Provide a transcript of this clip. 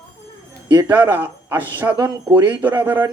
এটার আস্বাদন করেই তো রাধারানী।